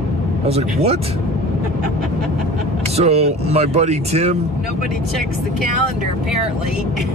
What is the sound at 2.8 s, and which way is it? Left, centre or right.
Speech, centre.